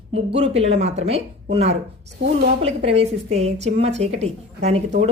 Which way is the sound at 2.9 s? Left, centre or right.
Right.